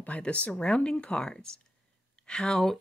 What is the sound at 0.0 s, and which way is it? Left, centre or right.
Speech, left.